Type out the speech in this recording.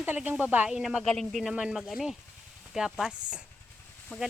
Talagang babae na magaling din naman mag ano eh, gapas. Magaling.